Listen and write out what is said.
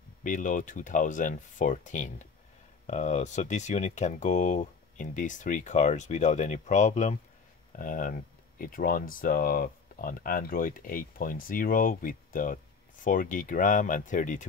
below 2014. So this unit can go in these three cars without any problem, and it runs on Android 8.0 with 4 gig RAM and 32